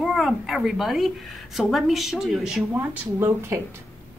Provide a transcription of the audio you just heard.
Everybody. So let me show you is you want to locate.